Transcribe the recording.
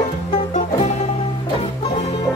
(no speech)